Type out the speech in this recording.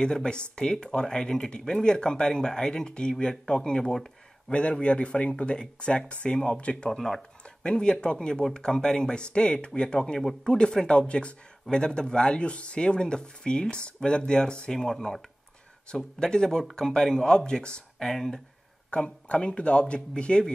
Either by state or identity. When we are comparing by identity, we are talking about whether we are referring to the exact same object or not. When we are talking about comparing by state, we are talking about two different objects, whether the values saved in the fields, whether they are same or not. So that is about comparing objects. And coming to the object behavior.